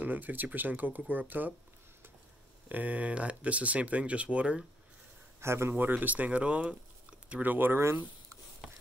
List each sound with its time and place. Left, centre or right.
0.0 s speech: right
2.7 s speech: right
5.4 s speech: right
5.7 s speech: right
7.4 s speech: right
8.6 s a sound: centre